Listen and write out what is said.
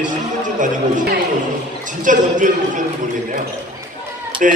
신분증 가지고 오시는 진짜 전주에서 오셨는지 모르겠네요. 네.